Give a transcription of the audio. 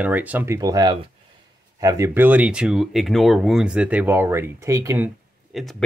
Some people have the ability to ignore wounds that they've already taken. It's